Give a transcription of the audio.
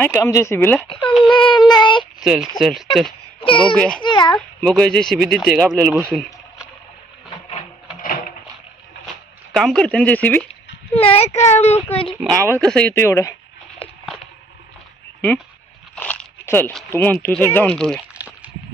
नाही काम जेसीबीला? नाही. चल चल चल, बघूया बघूया जेसीबी देते का आपल्याला बसून. काम करते ना जेसीबी? नाही काम करत. आवाज कसा येतो एवढा? चल, तू म्हणतो तर जाऊन बघूया.